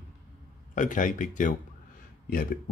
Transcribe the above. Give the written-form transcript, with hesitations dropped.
Okay, big deal. Yeah, but